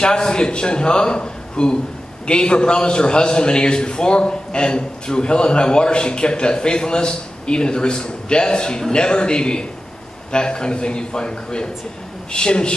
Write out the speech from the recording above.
Chastity of Chunhyang, who gave her promise to her husband many years before, and through hell and high water she kept that faithfulness, even at the risk of death. She never deviated. That kind of thing you find in Korea. Shim